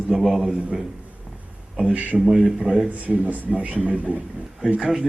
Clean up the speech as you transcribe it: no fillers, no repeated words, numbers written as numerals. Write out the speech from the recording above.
Здавалось би, але що має проекцію на наше майбутнє. Хай кожен